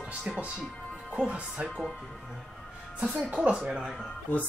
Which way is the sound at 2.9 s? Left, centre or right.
Centre.